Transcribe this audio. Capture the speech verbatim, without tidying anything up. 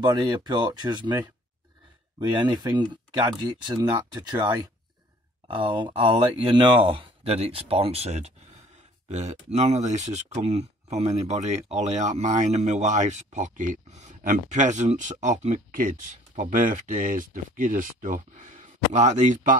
Anybody approaches me with anything, gadgets and that to try, I'll, I'll let you know that it's sponsored. But none of this has come from anybody, only out mine and my wife's pocket, and presents off my kids for birthdays, to get us stuff. Like these.